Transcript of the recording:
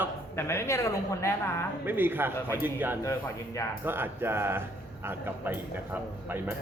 แต่ไม่มีอะไรกับลุงพลแน่นะ ไม่มีค่ะ ขอยืนยัน เออขอยืนยัน ก็อาจจะกลับไปอีกนะครับ ไปไหม